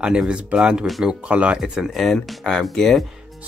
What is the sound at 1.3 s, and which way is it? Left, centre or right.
Speech, right.